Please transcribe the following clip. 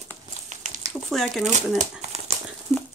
Hopefully I can open it.